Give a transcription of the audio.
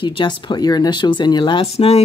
You just put your initials and your last name.